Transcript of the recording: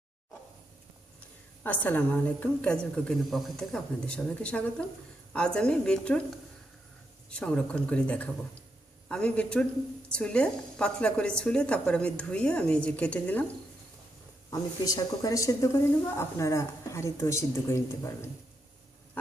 আসসালামু আলাইকুম, ক্যাজুয়াল কুকিংয়ের পক্ষ থেকে আপনাদের সবাইকে স্বাগত। আজ আমি বিটরুট সংরক্ষণ করে দেখাবো। আমি বিটরুট ছুলে, পাতলা করে ছুলে তারপর আমি ধুয়ে আমি এই যে কেটে নিলাম। আমি প্রেশার কুকারে সেদ্ধ করে নেব, আপনারা হাঁড়িতেও সিদ্ধ করে নিতে পারবেন।